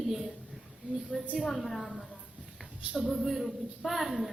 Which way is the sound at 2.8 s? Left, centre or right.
Right.